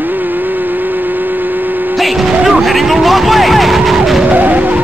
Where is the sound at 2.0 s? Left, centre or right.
Centre.